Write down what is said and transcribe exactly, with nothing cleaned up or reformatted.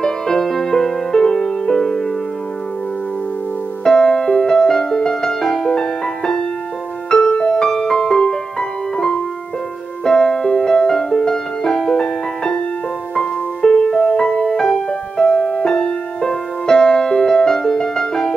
(no speech)